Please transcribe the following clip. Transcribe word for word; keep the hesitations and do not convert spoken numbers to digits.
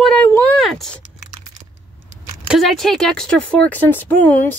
What I want. Because I take extra forks and spoons.